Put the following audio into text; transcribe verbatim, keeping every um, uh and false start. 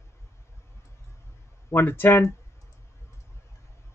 one to ten.